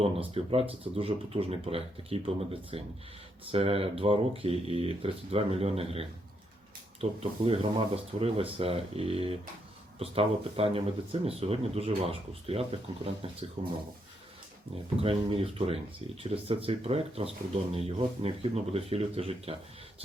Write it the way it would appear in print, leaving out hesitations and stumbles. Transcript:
Співпраця — це дуже потужний проект, який по медицині. Це 2 роки і 32 мільйони гривень. Тобто, коли громада створилася і постало питання медицини, сьогодні дуже важко стояти в конкурентних цих умовах, по крайній мірі в Туринці. І через це цей проект транскордонний, його необхідно буде втілювати в життя. Це